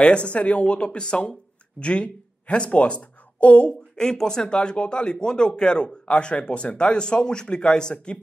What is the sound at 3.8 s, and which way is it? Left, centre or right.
Speech, centre.